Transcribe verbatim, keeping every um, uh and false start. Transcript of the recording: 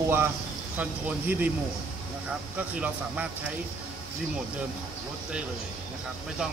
ตัว control ที่รีโมทนะครับ ก็คือเราสามารถใช้รีโมทเดิมของรถได้เลยนะครับ ไม่ต้อง